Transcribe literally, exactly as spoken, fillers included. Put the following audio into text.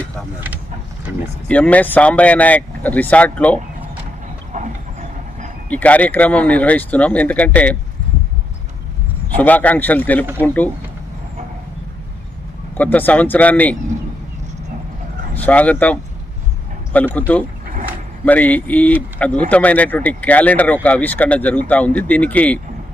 MS Sambaiah Naik రిసార్ట్లో ఈ కార్యక్రమం నిర్వహిస్తున్నాం. ఎందుకంటే శుభాకాంక్షలు తెలుపుకుంటూ, కొత్త సంవత్సరాన్ని స్వాగతం పలుకుతూ, మరి ఈ అద్భుతమైనటువంటి క్యాలెండర్ ఒక ఆవిష్కరణ జరుగుతూ ఉంది. దీనికి.